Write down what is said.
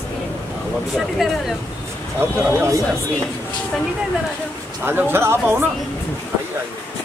Sir इधर आ जाओ। आओ सर, आइए। संगीता इधर आ जाओ। आ जाओ सर, आप आओ ना, आइए आइए।